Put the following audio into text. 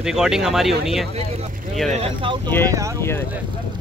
Recording हमारी होनी है। ये देखें, ये देखें।